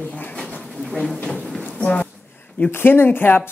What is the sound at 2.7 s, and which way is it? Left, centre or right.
Speech, left.